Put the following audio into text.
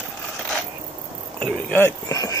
There we go.